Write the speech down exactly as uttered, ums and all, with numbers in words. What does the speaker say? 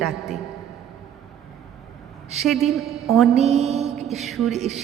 রাতে। সেদিন অনেক সুরে।